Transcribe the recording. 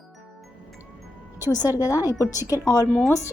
చూసారు కదా, ఇప్పుడు చికెన్ ఆల్మోస్ట్.